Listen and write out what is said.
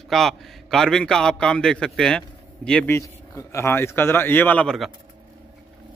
का कार्विंग का आप काम देख सकते हैं। ये बीच, हाँ इसका ज़रा ये वाला बर्गा।